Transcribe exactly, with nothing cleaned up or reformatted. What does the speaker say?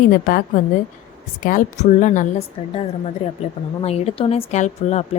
இந்த பேக் வந்து ஸ்கேல்ப் ஃபுல்லாக நல்லா ஸ்ப்ரெட் ஆகிற மாதிரி அப்ளை பண்ணணும். நான் எடுத்தோடனே ஸ்கேல்ப் ஃபுல்லாக அப்ளை.